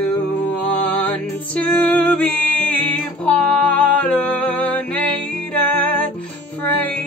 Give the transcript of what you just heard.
Want to be pollinated.